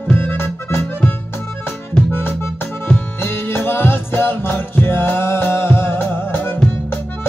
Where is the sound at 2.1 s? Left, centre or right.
Left.